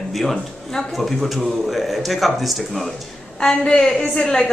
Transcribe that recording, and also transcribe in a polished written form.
Beyond, for people to take up this technology. And is it like